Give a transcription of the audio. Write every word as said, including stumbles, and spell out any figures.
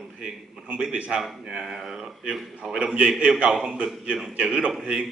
Thiên, mình không biết vì sao nhà yêu, hội đồng duyệt yêu cầu không được dùng chữ Động Thiên.